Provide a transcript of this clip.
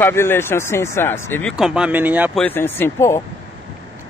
Population same size. If you combine Minneapolis and St. Paul,